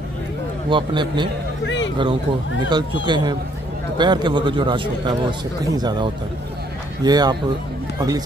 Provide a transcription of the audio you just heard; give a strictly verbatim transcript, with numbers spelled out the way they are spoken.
वो अपने अपने घरों को निकल चुके हैं। दोपहर के वक्त जो रश होता है वो इससे कहीं ज़्यादा होता है। ये आप अगली।